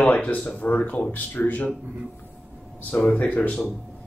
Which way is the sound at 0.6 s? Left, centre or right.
Left.